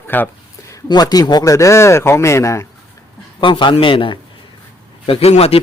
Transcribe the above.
ครับ งวดที่ 6 แล้วเด้อของแม่นะ ความฝันแม่นะ ก็คืองวดที่